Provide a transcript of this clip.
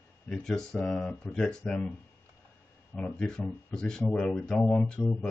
It just projects them on a different position where we don't want to.